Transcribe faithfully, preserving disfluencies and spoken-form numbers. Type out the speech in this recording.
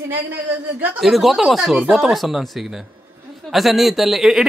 এটা গত বছর, গত বছর নানছি কিনা। আচ্ছা নি তাহলে।